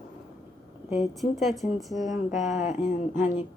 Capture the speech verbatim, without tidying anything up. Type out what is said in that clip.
네, 진짜 진주인가 하니까.